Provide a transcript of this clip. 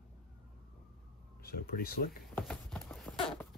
So pretty slick.